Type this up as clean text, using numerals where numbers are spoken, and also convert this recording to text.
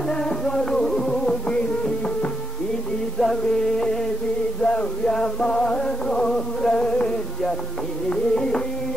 స్వరూపిణి విదిత వేదితవ్య మనోరంజని.